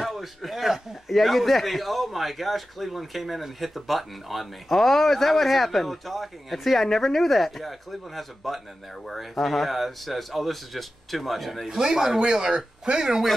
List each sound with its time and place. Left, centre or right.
0.0 s a man's voice: centre
11.8 s speech: centre; by 13.0 s right